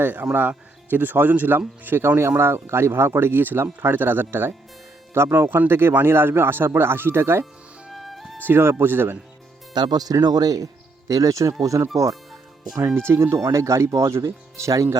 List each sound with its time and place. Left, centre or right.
0.0 s speech: right
7.9 s music: centre
8.4 s speech: right
9.7 s speech: right
12.8 s speech: right
13.3 s speech: right